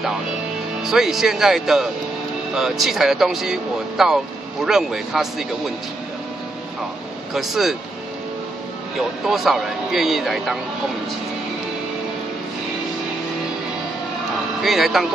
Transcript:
到了。所以现在的器材的东西，我倒不认为它是一个问题的，啊，可是有多少人愿意来当公民记者？啊，愿意来当。